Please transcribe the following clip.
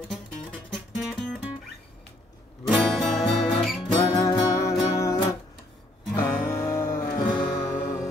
(no speech)